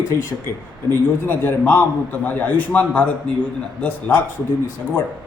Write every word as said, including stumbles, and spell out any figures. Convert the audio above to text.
થઈ શકે અને યોજના જ્યારે મા અમૃતમ, આજે આયુષ્માન ભારતની યોજના દસ લાખ સુધીની સગવડ.